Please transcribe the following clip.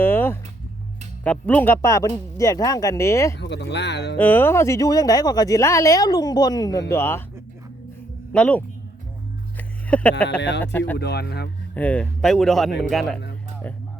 อ กับลุงกับป้าเพิ่นแยกทางกันเด้ เขาก็ต้องล่าแล้ว เออเขาสิอยู่จังไดก็สิลาแล้วลุงพลนั่นเด้อนะลุง ลาแล้วที่อุดรครับ เออไปอุดรเหมือนกันอ่ะ ไปอุดรนะครับ